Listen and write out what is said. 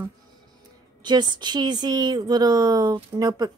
Just cheesy little notebook.